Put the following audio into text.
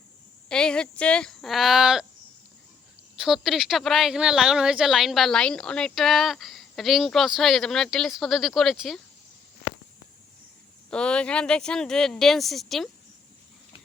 এই হচ্ছে 36টা প্রায় এখানে লাগানো হয়েছে, line by line. অনেকটা রিং ক্রস হয়ে গেছে, মানে টেলিস পদ্ধতি করেছি। তো এখানে দেখছেন যে ড্রেন সিস্টেম।